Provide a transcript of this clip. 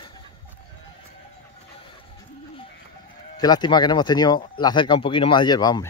Qué lástima que no hemos tenido la cerca un poquito más de hierba, hombre.